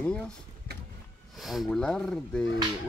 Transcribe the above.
Angular de